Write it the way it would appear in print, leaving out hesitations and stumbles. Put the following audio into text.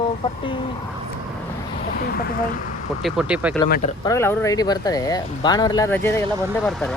40, 40, 45. 40, 45 kilometre. ಪರವಾಗಿಲ್ಲ, ಅವರು ರೈಡಿ ಬರ್ತಾರೆ. ಭಾನುವಾರ ಎಲ್ಲ ರಜೆ ಎಲ್ಲ ಬಂದೇ ಬರ್ತಾರೆ.